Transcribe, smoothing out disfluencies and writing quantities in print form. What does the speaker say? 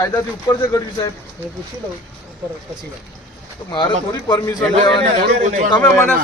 કાયદાથી ઉપર છે ગઢવી સાહેબ. હું પૂછી લઉં ઉપર, પછી વાત. તો મારે થોડી પરમિશન લેવાની? તમે મને.